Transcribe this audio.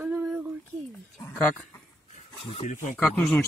Как? Как нужно.